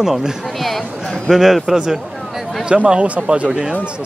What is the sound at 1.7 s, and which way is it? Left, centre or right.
Speech, centre.